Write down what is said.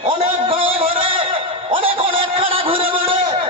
অনেক গাঁয়ে ঘরে অনেক অনেক কাড়া ঘুরে বেড়ে।